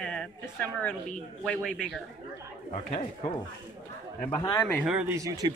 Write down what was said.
This summer it'll be way, way bigger. Okay, cool. And behind me, who are these YouTube